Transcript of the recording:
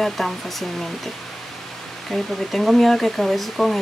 Tan fácilmente, ¿okay? Porque tengo miedo que a veces con